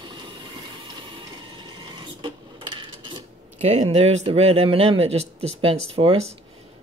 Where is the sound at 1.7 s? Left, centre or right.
Centre.